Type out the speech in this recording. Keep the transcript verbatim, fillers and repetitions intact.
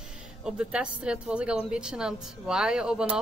Op de testrit was ik al een beetje aan het waaien op en af.